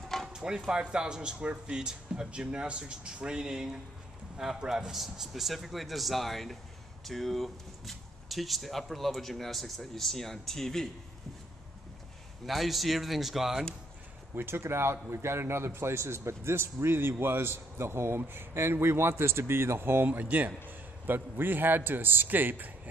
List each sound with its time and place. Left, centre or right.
0.3 s music: centre
0.7 s speech: centre
12.4 s speech: centre
14.3 s speech: right
20.1 s a man's voice: right